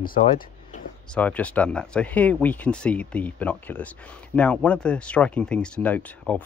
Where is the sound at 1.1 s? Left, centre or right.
Centre.